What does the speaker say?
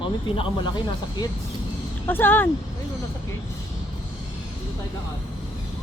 Mami, pinakamalaki nasa kids. O saan? Ayun, nasa kids. Dito tayo daan.